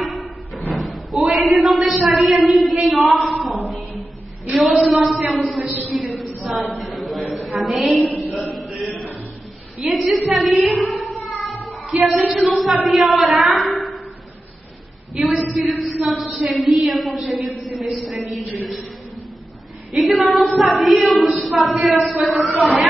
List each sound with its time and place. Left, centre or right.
0.6 s a man's voice: centre
4.6 s speech: centre
5.9 s a sound: centre
8.5 s chant: centre
9.8 s a woman's voice: centre
11.9 s speech: right
12.4 s speech: centre
15.1 s a man's voice: centre
19.9 s speech: centre